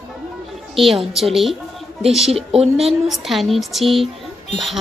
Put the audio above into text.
এ অঞ্চলে দেশের অন্যান্য স্থানের চেয়ে।